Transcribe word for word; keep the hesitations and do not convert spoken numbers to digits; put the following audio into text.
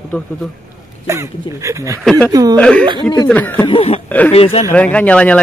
Tuh, tuh, tuh. Kecil, kecil. Itu. Itu cerah. Iya, sana. Keren kan nyala-nyala.